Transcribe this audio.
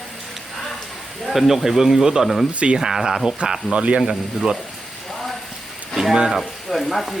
เพิ่นยกให้เบิ่งอยู่ตอนนั้นมันสี่หาถาดหกถาดเนาะเลี้ยงกันรวด ฝีมือครับ เอิ้นมาที่